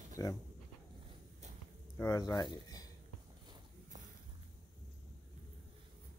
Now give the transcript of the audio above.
So it was like this.